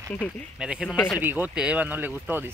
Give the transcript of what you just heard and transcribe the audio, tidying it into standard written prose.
Me dejé nomás el bigote, Eva no le gustó, dice.